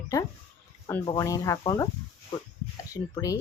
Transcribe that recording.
ಒಂದು ಬೊಗಣೆಯಲ್ಲಿ ಹಾಕ್ಕೊಂಡು ಅರ್ಶಿನ ಪುಡಿ.